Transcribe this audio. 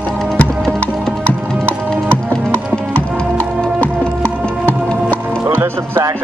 Oh, there's some sax.